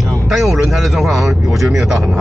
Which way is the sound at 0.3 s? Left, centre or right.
Centre.